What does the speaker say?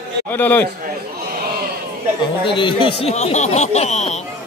Loi, loi, loi.